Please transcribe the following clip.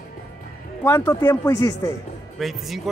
¿Cuánto tiempo hiciste? 25.